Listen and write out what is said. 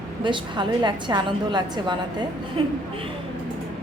বেশ ভালোই লাগছে, আনন্দ লাগছে বানাতে।